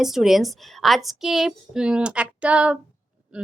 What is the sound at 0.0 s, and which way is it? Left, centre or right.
A woman's voice, centre.